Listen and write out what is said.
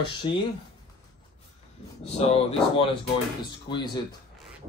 Machine. So this one is going to squeeze it.